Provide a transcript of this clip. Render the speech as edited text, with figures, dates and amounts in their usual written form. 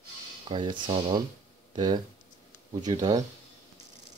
Gayet sağlam ve ucu da.